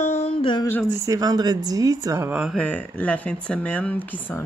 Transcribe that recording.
Aujourd'hui c'est vendredi, tu vas avoir la fin de semaine qui s'en